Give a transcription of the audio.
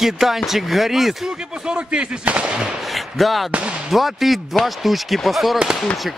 Танчик горит. Штуки по 40 тисяч. Да, два штучки по 40 штучек.